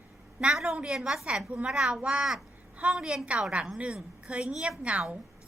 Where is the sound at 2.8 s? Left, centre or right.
Right.